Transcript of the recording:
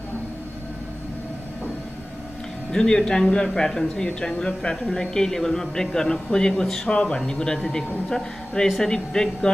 जुन यो triangular pattern छ, यो triangular प्याटर्नलाई केही लेभलमा ब्रेक गर्न खोजेको छ भन्ने कुरा चाहिँ देखाउँछ र यसरी ब्रेक।